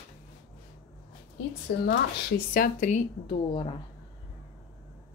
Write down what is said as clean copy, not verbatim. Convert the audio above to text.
И цена 63 доллара.